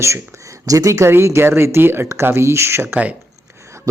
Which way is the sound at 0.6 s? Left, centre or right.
Right.